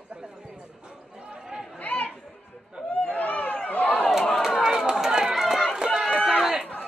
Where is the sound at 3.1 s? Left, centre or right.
Left.